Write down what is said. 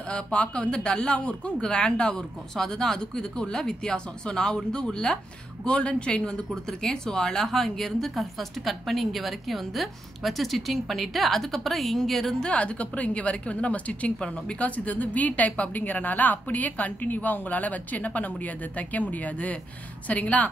பார்க்க வந்து டல்லாகவும் இருக்கும், கிராண்டாகவும் இருக்கும். ஸோ அதுதான் அதுக்கும் இதுக்கும் உள்ள வித்தியாசம். ஸோ நான் வந்து உள்ள கோல்டன் செயின் வந்து கொடுத்துருக்கேன். ஸோ அழகாக இங்கேருந்து ஃபஸ்ட்டு கட் பண்ணி இங்கே வரைக்கும் வந்து வச்சு ஸ்டிச்சிங் பண்ணிவிட்டு அதுக்கப்புறம் இங்கேருந்து அதுக்கப்புறம் இங்கே வரைக்கும் வந்து நம்ம ஸ்டிச்சிங் பண்ணணும். Because இது வந்து we type அப்படிங்கிறனால அப்படியே கண்டினியூவாக உங்களால் வச்சு என்ன பண்ண முடியாது, தைக்க முடியாது. சரிங்களா?